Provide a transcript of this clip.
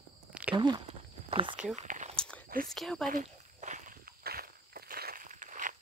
Come on. Let's go. Let's go, buddy.